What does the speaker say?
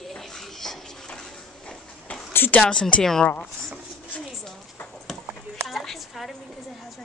2010 rocks. Here you go. I like this powder because it has my